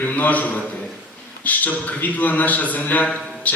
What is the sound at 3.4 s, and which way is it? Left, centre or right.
Music, left.